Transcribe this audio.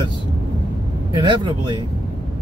Inevitably,